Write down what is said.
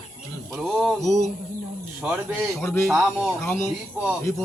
বলো ওম ওম সর্বে সর্বে কাম কাম দীপ। দীপ।